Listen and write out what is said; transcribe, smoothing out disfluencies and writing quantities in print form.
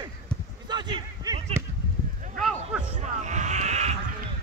Izađi!